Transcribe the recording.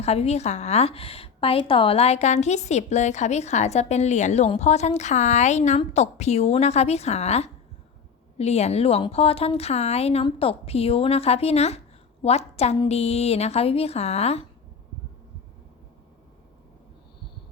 คะพี่ๆขาไปต่อรายการที่ 10 เลยค่ะพี่ขาจะเป็นเหรียญหลวงพ่อท่านคล้ายน้ำตกผิวนะคะพี่ขา เหรียญหลวงพ่อท่านคล้ายน้ำตกผิวนะคะพี่นะ วัดจันดีนะคะพี่ๆขา